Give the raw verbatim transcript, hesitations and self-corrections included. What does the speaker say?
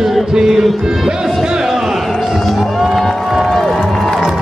Team, the Skyhawks.